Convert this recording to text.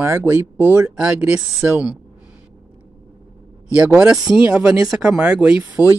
Camargo aí por agressão. E agora sim, a Wanessa Camargo aí foi